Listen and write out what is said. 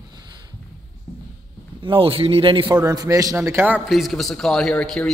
Now, if you need any further information on the car, please give us a call here at Keary's